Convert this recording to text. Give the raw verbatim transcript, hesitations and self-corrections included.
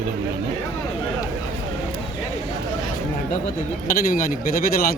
ఉన్నాను. అంటే నువ్వు నీకు పెద్ద పెద్ద.